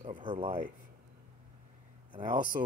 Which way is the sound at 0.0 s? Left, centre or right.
Centre.